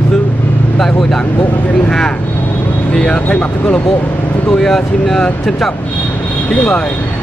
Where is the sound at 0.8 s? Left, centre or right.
Centre.